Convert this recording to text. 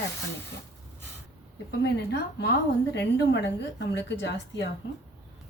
Add பண்ணிக்கலாம். எப்போவுமே என்னென்னா மாவு வந்து 2 மடங்கு நம்மளுக்கு ஜாஸ்தியாகும்.